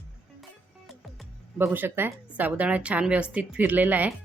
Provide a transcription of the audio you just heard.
बघू शकताय, साबुदाणा छान व्यवस्थित फिरलेला आहे.